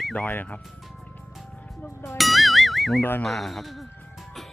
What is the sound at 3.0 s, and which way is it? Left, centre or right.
Speech, left.